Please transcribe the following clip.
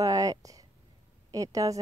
But it doesn't.